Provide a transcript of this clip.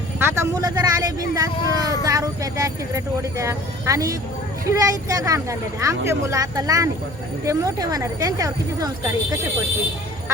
आता मुलं जर आले बिंदास दारू प्यात्या, सिगरेट ओढत्या आणि शिव्या इतक्या घाण घाण देत्या. आमचे मुलं आता लहान आहे, ते मोठे होणार आहे, त्यांच्यावर किती संस्कार आहे, कसे पडतील?